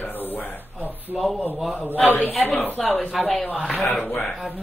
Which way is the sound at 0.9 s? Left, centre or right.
Right.